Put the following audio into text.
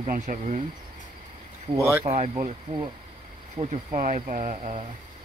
Gunshot wounds, 4 or 5 bullet, 4 to 5.